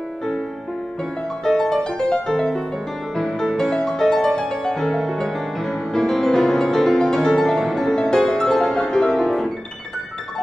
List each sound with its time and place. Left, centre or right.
1.4 s music: centre